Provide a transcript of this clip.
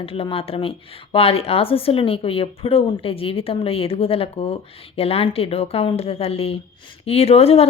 మాత్రమే. వారి ఆశస్సులు నీకు ఎప్పుడూ ఉంటే జీవితంలో ఎదుగుదలకు ఎలాంటి డోకా ఉండదు తల్లి. ఈ రోజు వరకు.